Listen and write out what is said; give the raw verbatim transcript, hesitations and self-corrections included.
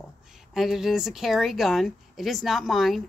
And it is a carry gun. It is not mine.